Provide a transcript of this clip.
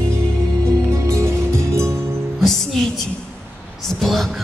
Уснете с Богом.